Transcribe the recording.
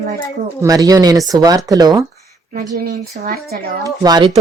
వరకు. మరియు నేను సువార్తలో మరియు నేను సువార్తలో వారితో.